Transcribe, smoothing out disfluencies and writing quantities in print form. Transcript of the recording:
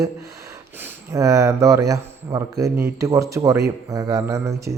എന്താ പറയുക, work NEET കുറച്ച് കുറയും. കാരണം എന്താണെന്ന് വെച്ച്.